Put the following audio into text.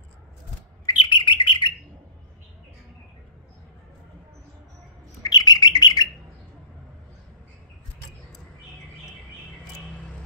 (no speech)